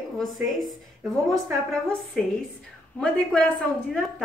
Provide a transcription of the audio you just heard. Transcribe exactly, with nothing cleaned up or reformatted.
Com vocês? Eu vou mostrar para vocês uma decoração de Natal.